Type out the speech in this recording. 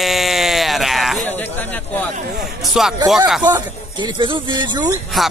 Onde é que tá minha coca? Sua coca. Que ele fez um vídeo.